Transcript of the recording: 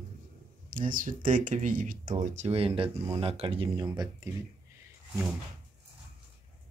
Ese uteka ibitoki, wenda umuntu akarya imyumbati nyuma.